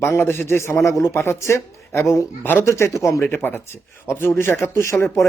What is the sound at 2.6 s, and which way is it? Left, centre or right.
Speech, left.